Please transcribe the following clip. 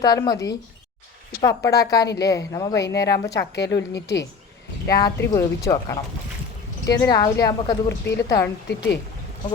മതി. ഈ പപ്പടാക്കാനില്ലേ, നമ്മൾ വൈകുന്നേരം ആകുമ്പോൾ ചക്കയിൽ ഉലിഞ്ഞിട്ട് രാത്രി വേവിച്ച് വെക്കണം. പിറ്റേന്ന് രാവിലെ ആകുമ്പോൾ അത് വൃത്തിയിൽ തണുത്തിട്ട്.